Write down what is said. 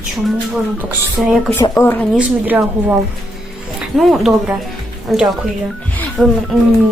Чому воно так? Це якось організм відреагував. Ну, добре, дякую. Ви